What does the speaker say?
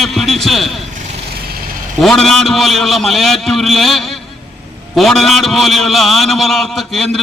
പിടിച്ച് കോടനാട് പോലെയുള്ള മലയാറ്റൂരിലെ കോടനാട് പോലെയുള്ള ആന വളർത്ത കേന്ദ്ര.